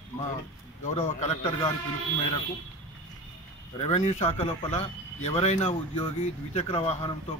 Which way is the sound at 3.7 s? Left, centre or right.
Centre.